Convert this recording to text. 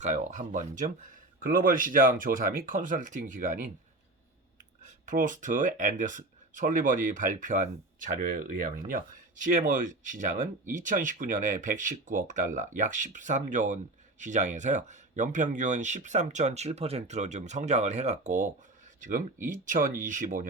한번 좀 글로벌 시장 조사 및 컨설팅 기관인 프로스트 앤드 설리번이 발표한 자료에 의하면요. CMO 시장은 2019년에 119억 달러, 약 13조 원 시장에서요. 연평균 13.7%로 좀 성장을 해갖고 지금 2025년.